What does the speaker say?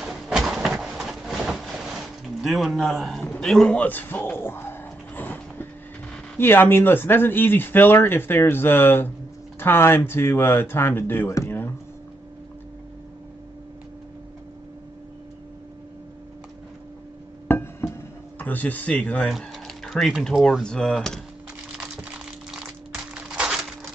Doing what's full. Yeah, I mean, listen, that's an easy filler if there's time to do it, you know. Let's just see, because I'm creeping towards.